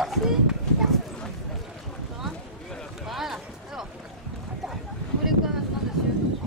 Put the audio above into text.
Voilà. Alors, vous voulez quoi maintenant, monsieur?